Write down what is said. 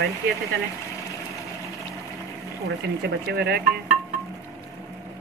Boil किए थे चने, थोड़े से नीचे बचे हुए रह गए हैं।